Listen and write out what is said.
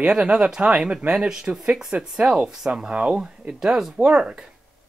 Yet another time it managed to fix itself somehow. It does work.